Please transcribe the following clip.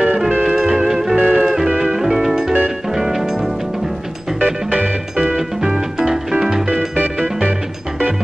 (no speech)